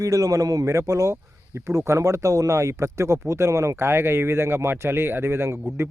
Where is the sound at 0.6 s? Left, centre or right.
Right.